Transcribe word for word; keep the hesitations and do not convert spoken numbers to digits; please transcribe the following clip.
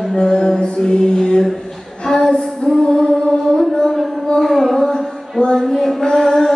Nasir. Hasbunallah wa ni'mal.